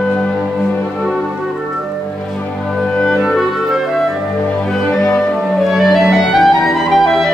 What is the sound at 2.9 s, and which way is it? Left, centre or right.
Music, centre.